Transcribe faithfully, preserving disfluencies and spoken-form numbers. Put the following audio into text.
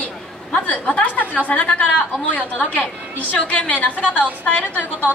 まず私たちの背中から思いを届け、一生懸命な姿を伝えるということを。